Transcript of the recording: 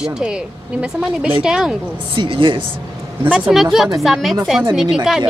Beshte. Nimesema ni beshte yangu. Si, yes. Na sasa But unajua to some extent mnafanya nini na nikikaa Kiara?